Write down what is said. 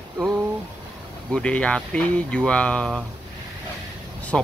Tuh Bude Yati jual sop.